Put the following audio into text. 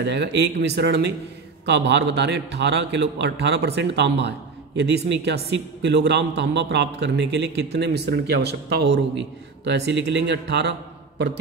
जाएगा। एक मिश्रण में का भार बता रहे हैं 18% तांबा है। यदि इसमें 81 किलोग्राम तांबा प्राप्त करने के लिए कितने मिश्रण की आवश्यकता और होगी, तो ऐसे लिख लेंगे 18%